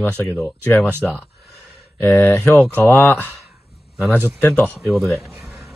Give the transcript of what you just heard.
ましたけど、違いました。評価は70点ということで。